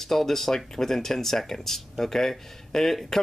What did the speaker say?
Installed this like within 10 seconds, okay? And it comes